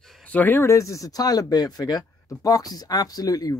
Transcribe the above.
So here it is, it's a Tyler Bate figure. The box is absolutely